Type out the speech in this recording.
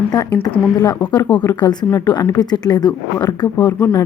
అంతా ఇంతకు ముందులా ఒకరికొకరు కలిసి ఉన్నట్టు అనిపించట్లేదు. వర్గ పోరు.